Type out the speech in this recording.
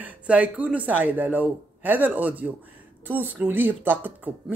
سأكون سعيدة لو هذا ال audio توصلوا ليه بطاقتكم.